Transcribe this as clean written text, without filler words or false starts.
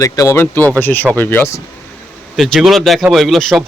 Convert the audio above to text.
দেখতে পাবেন তুয়া ফ্যাশন শপে ভিউয়ার্স। তো যেগুলো দেখাবো এগুলো সব।